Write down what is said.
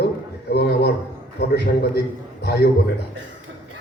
এবং আমার ফটো সাংবাদিক ভাই ও বোনেরা।